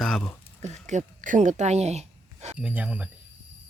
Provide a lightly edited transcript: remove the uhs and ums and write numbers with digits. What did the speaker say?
ตาบ่ เกือบครึ่งกับตาใหญ่ แม่นยังล่ะบัดนี้